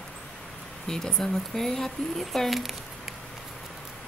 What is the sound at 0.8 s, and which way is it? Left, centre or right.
Speech, centre.